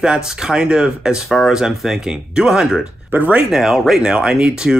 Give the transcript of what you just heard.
That's kind of as far as I'm thinking. Do 100. But right now, I need to